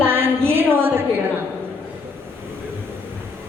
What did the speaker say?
Plan ಏನು ಅಂತ ಕೇಳೋಣ.